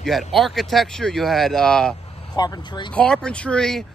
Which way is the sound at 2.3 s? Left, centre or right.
Centre.